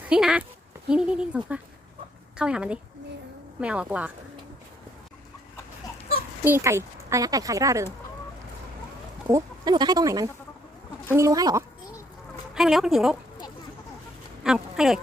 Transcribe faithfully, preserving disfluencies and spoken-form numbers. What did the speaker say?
นี่นะ นี่นี่นี่นี่สองตัว เข้าไปหามันดิ ไม่เอาอะกลัว นี่ไก่อะไรนะไก่ไข่ร่าเริง โอ้แล้วหนูจะให้ตรงไหนมัน มันมีรูให้เหรอ ให้มาแล้วมันหิวแล้ว เอาให้เลย